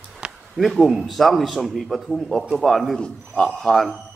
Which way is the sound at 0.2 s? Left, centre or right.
Centre.